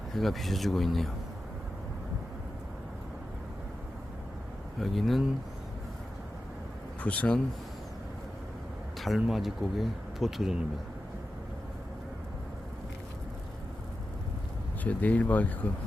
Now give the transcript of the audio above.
해가 비춰주고 있네요. 여기는 부산 달맞이고개 포토존입니다. 저 네일바이크.